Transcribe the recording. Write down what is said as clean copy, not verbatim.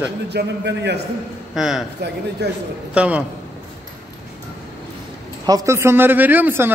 Şimdi canım beni yazdım. He. Yine 2 ay sonra. Tamam. Hafta sonları veriyor mu sana?